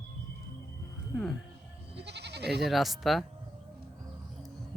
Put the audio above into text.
এই যে রাস্তা।